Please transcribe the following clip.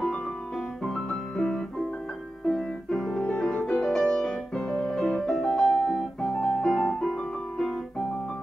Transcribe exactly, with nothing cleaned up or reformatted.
(no speech)